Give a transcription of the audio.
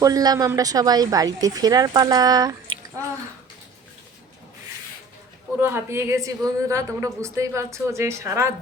করলাম আমরা সবাই, বাড়িতে ফেরার পালা। পুরো হাঁপিয়ে গেছি বন্ধুরা, তোমরা বুঝতেই পারছো যে সারা।